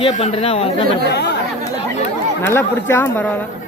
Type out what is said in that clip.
பண்ணுறேன்னா உட்காந்துருப்போம். நல்லா பிடிச்சா பரவாயில்ல.